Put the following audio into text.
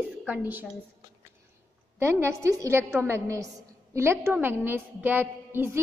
Conditions. Then next is electromagnets. Electromagnets get easy.